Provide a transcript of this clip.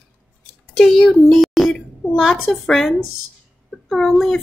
Do you need lots of friends or only a